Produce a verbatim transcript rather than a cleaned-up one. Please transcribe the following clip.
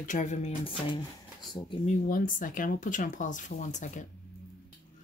Driving me insane. So give me one second. I'm gonna put you on pause for one second.